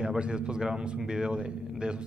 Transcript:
A ver si después grabamos un video de esos.